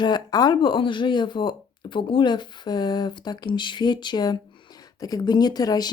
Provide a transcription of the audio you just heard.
Że albo on żyje w ogóle w takim świecie, tak jakby